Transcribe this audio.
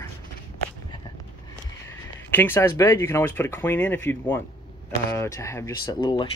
King size bed, you can always put a queen in if you'd want to have just that little extra.